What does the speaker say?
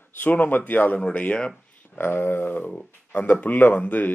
சூனமத்தியாளனுடைய அந்த பிள்ளை வந்து